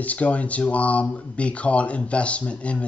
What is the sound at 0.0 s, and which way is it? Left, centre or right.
Speech, left.